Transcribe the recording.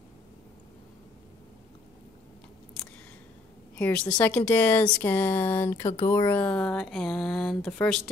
Here's the second disc and Kagura and the first